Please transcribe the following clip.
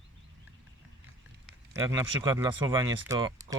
Jak na przykład dla Słowian jest to